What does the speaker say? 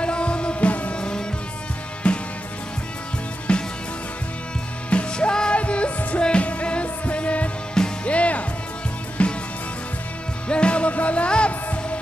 On the ground. Try this trick and spin it. Yeah. Your hair will collapse.